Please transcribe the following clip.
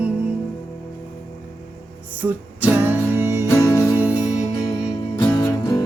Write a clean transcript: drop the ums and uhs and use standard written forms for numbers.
สุดใจ